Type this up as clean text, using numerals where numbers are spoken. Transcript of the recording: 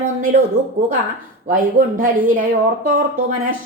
ഒന്നിലൊതുക്കുക. വൈകുണ്ഠലീലയോർത്തോർത്തു.